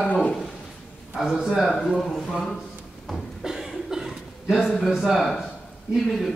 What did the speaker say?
Note, as I said, I grew up in France. Just in Versailles, even the